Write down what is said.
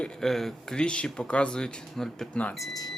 Кліщі показують 0,15.